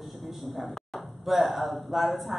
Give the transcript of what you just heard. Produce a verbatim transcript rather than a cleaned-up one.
Distribution company. But a lot of times.